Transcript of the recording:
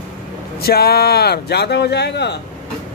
4, ज्यादा हो जाएगा।